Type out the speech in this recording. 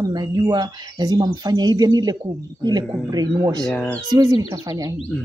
Mnajua lazima mfanye hivi, yani ile ku brainwash. Siwezi nikafanya hii.